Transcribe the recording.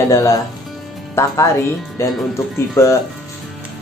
Adalah Takari, dan untuk tipe